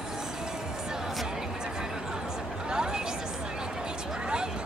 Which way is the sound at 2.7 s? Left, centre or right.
Centre.